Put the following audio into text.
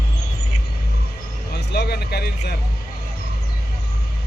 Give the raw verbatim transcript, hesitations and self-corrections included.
ಒಂದು ಸ್ಲೋಗನ್ ಕರೀರಿ ಸರ್.